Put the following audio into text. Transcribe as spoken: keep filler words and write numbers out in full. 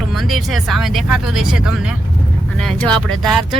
મંદિર છે, સામે દેખાતું દેશે તમને. અને જો આપણે ધાર.